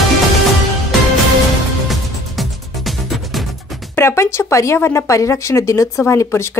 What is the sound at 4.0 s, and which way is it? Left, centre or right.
Music, left.